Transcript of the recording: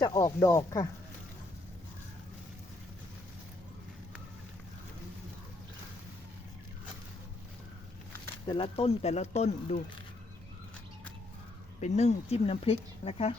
จะออกดอกค่ะ แต่ละต้นแต่ละต้นดู เป็นนึ่งจิ้มน้ำพริกนะคะ